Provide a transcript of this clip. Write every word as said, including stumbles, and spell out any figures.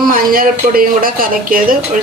മഞ്ഞൾപ്പൊടിയും കൂടെ കലക്കിയത്.